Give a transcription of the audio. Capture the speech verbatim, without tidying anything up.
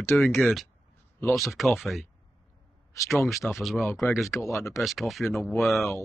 Doing good. Lots of coffee. Strong stuff as well. Greg has got like the best coffee in the world.